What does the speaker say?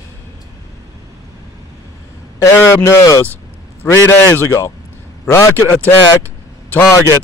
Arab News, 3 days ago. Rocket attack target.